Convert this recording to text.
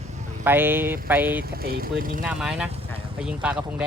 ไปไอ้ปืนยิงหน้าไม้นะ ใช่ครับ ไปยิงปลากระพงแดง